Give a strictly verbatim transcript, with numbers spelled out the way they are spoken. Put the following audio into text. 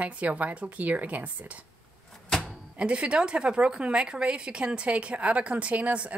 Protect your vital gear against it. And if you don't have a broken microwave, you can take other containers.